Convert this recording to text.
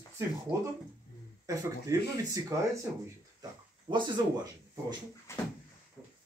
Цим ходом ефективно відсікається вихід. Так, у вас є зауваження. Прошу.